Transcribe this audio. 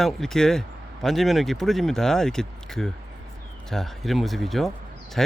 이렇게 만지면 이렇게 부러집니다. 이렇게 자, 이런 모습이죠.